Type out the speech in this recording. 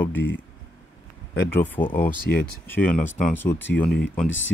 The airdrop for us yet. Sure you understand. So till on the.